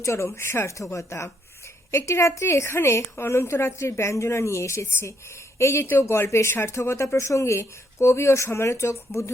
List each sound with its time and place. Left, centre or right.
0.0 s speech: left